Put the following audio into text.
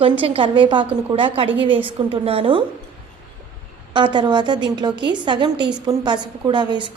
కొంచెం కరివేపాకును కూడా కడిగి వేసుకుంటున్నాను. ఆ తర్వాత దీంట్లోకి సగం టీ స్పూన్ పసుపు కూడా.